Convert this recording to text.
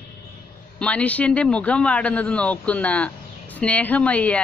മനുഷ്യന്റെ മുഖം വാടുന്നത് നോക്കുന്ന സ്നേഹമയിയായ.